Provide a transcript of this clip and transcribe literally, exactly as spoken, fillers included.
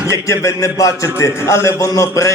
Яке ви не бачите, але воно.